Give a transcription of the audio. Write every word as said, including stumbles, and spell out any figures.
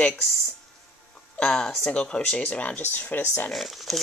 Six uh, single crochets around just for the center, because